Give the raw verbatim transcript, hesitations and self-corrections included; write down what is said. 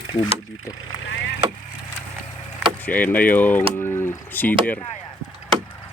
Kubo dito. Kasi ayun na yung cedar.